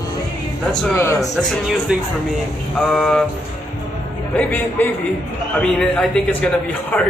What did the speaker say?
That's a new thing for me. Maybe, maybe. I mean, I think it's gonna be hard.